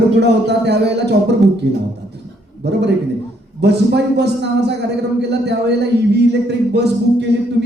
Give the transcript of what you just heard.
साखरपुडा होता त्यावेळेला चॉपर बुक केला होता, बरोबर आहे की नाही? बस बाय बस नावाचा कार्यक्रम केला त्यावेळेला EV electric bus book केली तुम्ही.